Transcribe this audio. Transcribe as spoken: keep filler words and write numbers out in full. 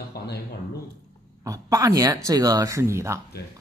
放在一块儿弄。啊，八年，这个是你的。对。